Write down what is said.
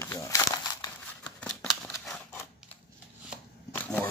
Got more.